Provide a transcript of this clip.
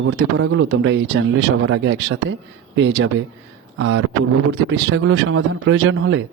পরবর্তী পড়াগুলো তোমরা এই চ্যানেলে সবার আগে একসাথে পেয়ে যাবে। আর পূর্ববর্তী পৃষ্ঠাগুলো সমাধান প্রয়োজন হলে।